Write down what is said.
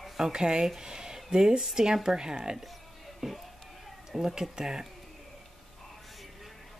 Okay, this stamper head, look at that.